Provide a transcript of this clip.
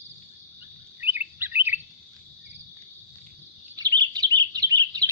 (no speech)